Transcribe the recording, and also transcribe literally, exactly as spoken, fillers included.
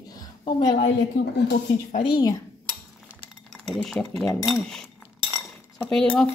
Vou melar ele aqui com um pouquinho de farinha. Eu deixei a colher longe. Só pra ele não